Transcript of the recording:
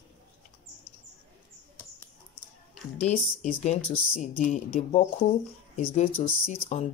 This is going to see the buckle is going to sit on.